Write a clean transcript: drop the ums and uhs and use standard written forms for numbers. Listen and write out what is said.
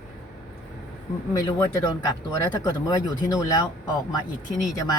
ไม่รู้ว่าจะโดนกักตัวแล้ว ถ้าเกิดสมมติว่าอยู่ที่นู่นแล้วออกมาอีกที่นี่จะมา